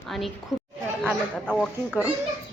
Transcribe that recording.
आणि खूप. तर आलोत आता वॉकिंग करून.